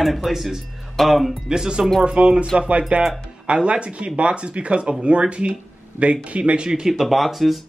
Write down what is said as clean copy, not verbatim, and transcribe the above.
In places. This is some more foam and stuff like that. I like to keep boxes because of warranty. Make sure you keep the boxes.